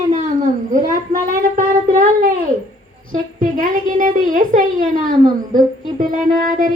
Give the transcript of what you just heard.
నామం దురాత్మలను పారద్రోలే శక్తి కలిగినది యేసయ్య నామం, దుఃఖితులను ఆదరి.